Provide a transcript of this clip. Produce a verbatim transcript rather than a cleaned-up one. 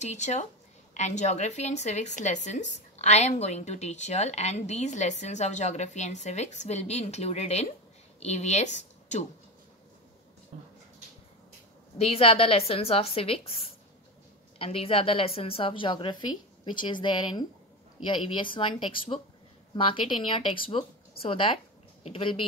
Teacher, and geography and civics lessons I am going to teach you all, and these lessons of geography and civics will be included in E V S two. These are the lessons of civics and these are the lessons of geography which is there in your E V S one textbook. Mark it in your textbook so that it will be